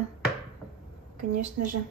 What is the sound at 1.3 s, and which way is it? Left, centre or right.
Speech, right.